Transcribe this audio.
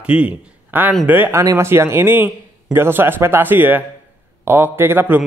Andai animasi yang ini nggak sesuai ekspektasi ya. Oke, kita belum.